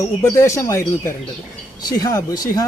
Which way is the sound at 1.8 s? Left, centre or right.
Left.